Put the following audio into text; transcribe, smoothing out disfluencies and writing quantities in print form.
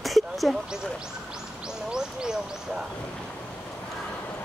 てっちゃん。乗ってくれ。これ欲しいおもちゃ。